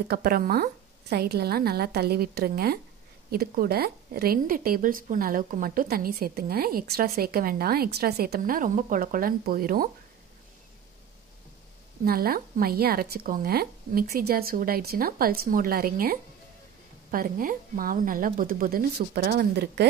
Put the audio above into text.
அதுக்கப்புறமா சைட்லலாம் நல்லா தள்ளி விட்டுருங்க. இது கூட 2 டேபிள் ஸ்பூன் அளவுக்கு மட்டும் தண்ணி சேர்த்துங்க. எக்ஸ்ட்ரா சேர்க்க வேண்டாம். எக்ஸ்ட்ரா சேர்த்தோம்னா ரொம்ப கொல கொலன்னு போயிடும். நல்லா மைய அரைச்சிக்கோங்க. மிக்சி ஜார் சூடாயிடுச்சுன்னா பல்ஸ் மோடில் அரைங்க. பாருங்கள், மாவு நல்லா பொது பொதுன்னு சூப்பராக வந்திருக்கு.